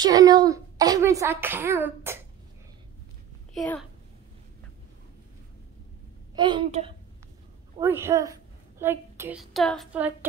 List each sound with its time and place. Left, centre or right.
0.0 s a child's voice: centre
3.5 s a child's voice: centre
6.3 s a child's voice: centre
7.8 s a woman's voice: centre